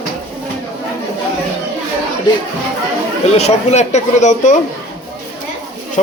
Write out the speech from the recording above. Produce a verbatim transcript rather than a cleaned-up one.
এটি- এগুলো সবগুলো একটা করে দাও তো।